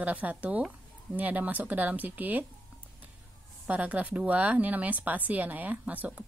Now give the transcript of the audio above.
Paragraf 1, ini ada masuk ke dalam sedikit. Paragraf 2, ini namanya spasi ya nak ya, masuk ke